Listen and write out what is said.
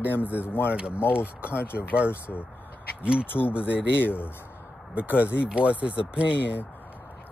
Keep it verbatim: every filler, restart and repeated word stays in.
Akademiks is one of the most controversial YouTubers it is, because he voiced his opinion.